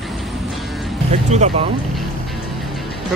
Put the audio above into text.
백조다방.